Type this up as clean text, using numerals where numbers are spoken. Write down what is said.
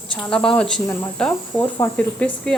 చాలా బాగా వచ్చిందనమాట. 440 రూపీస్కి.